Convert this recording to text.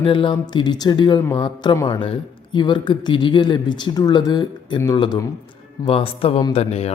അതിനെല്ലാം തിരിച്ചടികൾ മാത്രമാണ് ഇവർക്ക് തിരികെ ലഭിച്ചിട്ടുള്ളത് എന്നുള്ളതും വാസ്തവം തന്നെയാണ്.